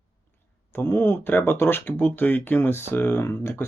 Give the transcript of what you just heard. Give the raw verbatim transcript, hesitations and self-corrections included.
Тому треба трошки бути якимось, е, якось.